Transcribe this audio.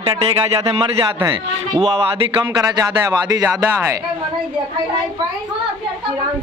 Attack आ जाते हैं, मर जाते हैं। वो आबादी कम करा चाहता है, आबादी ज़्यादा है।